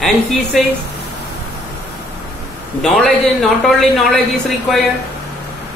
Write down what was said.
And he says, knowledge, and not only knowledge is required.